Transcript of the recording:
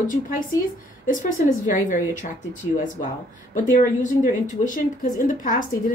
You, Pisces, this person is very, very attracted to you as well. But they are using their intuition because in the past they didn't.